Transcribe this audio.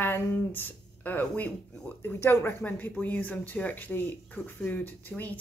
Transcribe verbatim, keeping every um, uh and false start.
And uh, we, we don't recommend people use them to actually cook food to eat.